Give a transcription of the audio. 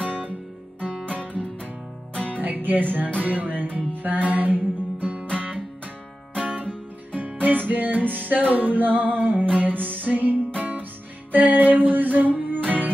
I guess I'm doing fine. It's been so long, it seems that it was only.